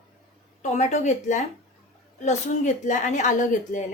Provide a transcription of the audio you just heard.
Tomato घेतला आहे, लसूण घेतला आहे आणि आलं घेतलं आहे.